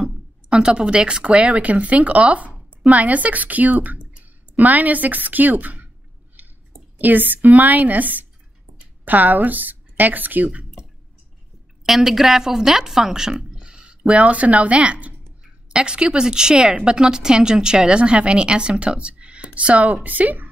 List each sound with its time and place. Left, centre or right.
0.0 s speech: centre; by 5.9 s right
7.0 s a woman's voice: right
11.8 s a woman's voice: centre; by 20.4 s right